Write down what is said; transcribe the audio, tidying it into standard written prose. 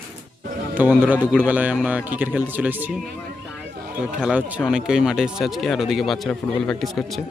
তো বন্ধুরা, দুপুরবেলায় আমরা ক্রিকেট খেলতে চলে এসেছি। তো খেলা হচ্ছে, অনেকেই মাঠে এসেছে আজকে, আর ওদিকে বাচ্চারা ফুটবল প্র্যাকটিস করছে।